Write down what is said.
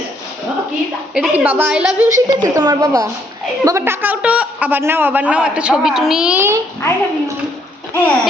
এটা কি বাবা I love you শিখেছে তোমার বাবা? বাবা টাকাও তো আবার নাও, আবার নাও, একটা ছবি টুনি। I love you.